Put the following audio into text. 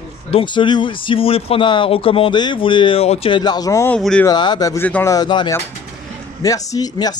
Donc si vous voulez prendre un recommandé, vous voulez retirer de l'argent, vous voulez, voilà, bah, vous êtes dans la merde. Merci, merci.